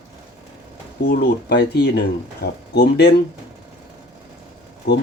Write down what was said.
ปูหลุดไปที่1ครับกลมเด่น กลม